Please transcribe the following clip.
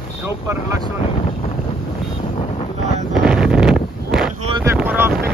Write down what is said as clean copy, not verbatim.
जो ऊपर लक्ष्मण होए देखो राफ्टिंग।